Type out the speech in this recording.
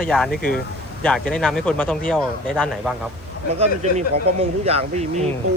ยานี่คืออยากจะแนะนำให้คนมาท่องเที่ยวในด้านไหนบ้างครับ มันก็จะมีของประมงทุกอย่างพี่มีปู